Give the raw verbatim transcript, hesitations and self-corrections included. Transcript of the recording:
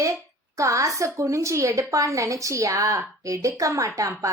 காசை குனிஞ்சு எடுப்பான்னு நினைச்சியா? எடுக்க மாட்டான்ப்பா.